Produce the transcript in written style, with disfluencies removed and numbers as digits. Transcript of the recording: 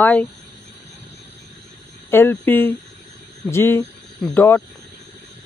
mylpg.